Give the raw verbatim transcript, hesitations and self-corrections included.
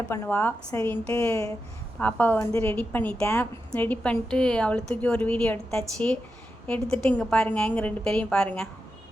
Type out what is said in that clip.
பண்ணுவாள். சரின்ட்டு பாப்பாவை வந்து ரெடி பண்ணிட்டேன். ரெடி பண்ணிட்டு அவளை தூக்கி ஒரு வீடியோ எடுத்தாச்சு. எடுத்துகிட்டு இங்கே பாருங்கள், எங்கள் ரெண்டு பேரையும் பாருங்கள்.